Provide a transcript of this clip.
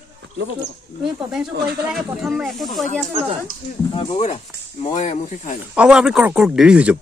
তুমি প্ৰৱেশটো কৰি পেলাই সেই প্ৰথম একোট কৈ দিয়াচোন। গগৈদা, মই এমুঠি খাই লওঁ। আপুনি কৰক কৰক, দেৰি হৈ যাব।